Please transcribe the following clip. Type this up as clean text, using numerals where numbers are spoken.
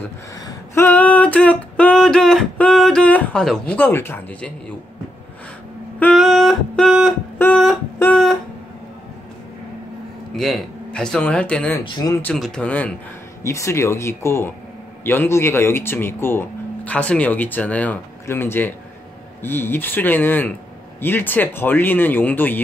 후드 후드 후드. 아, 나 우가 왜 이렇게 안 되지? 이게 발성을 할 때는 중음쯤부터는 입술이 여기 있고 연구개가 여기쯤 있고 가슴이 여기 있잖아요. 그러면 이제 이 입술에는 일체 벌리는 용도.